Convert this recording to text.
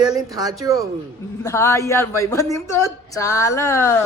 થાચ્યો. ના યાર, ભાઈબંધ એમ તો ચાલે.